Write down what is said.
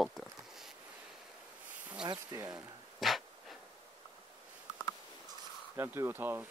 Sånt, ja. Det var heftig. Glemte du å ta